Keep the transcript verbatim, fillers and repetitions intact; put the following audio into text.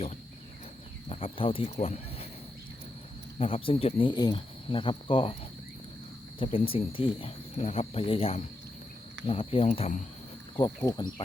โยชน์ นะครับเท่าที่ควร นะครับ ซึ่งจุดนี้เองนะครับก็ จะเป็นสิ่งที่นะครับพยายาม นะครับที่ต้องทำ ควบคู่กันไป